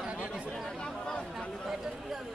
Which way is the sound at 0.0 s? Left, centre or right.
Centre.